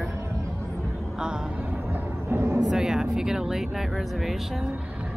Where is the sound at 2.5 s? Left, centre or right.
Centre.